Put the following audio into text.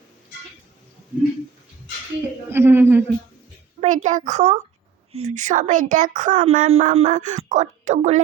সবাই দেখো, সবাই দেখো আমার মামা কতগুলো।